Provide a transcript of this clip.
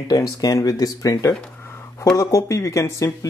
And scan with this printer. For the copy, we can simply